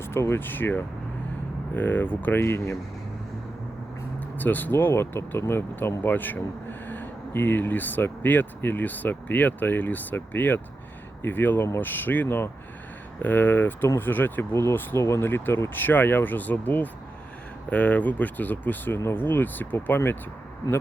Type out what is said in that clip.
Використовують ще в Україні це слово, тобто ми там бачимо і лісапет, і лісапета, і лісапет, і веломашина. В тому сюжеті було слово на літеру Ч, я вже забув. Вибачте, записую на вулиці по пам'яті. Не.